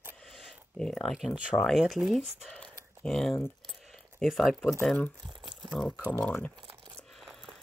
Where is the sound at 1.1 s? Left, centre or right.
Centre.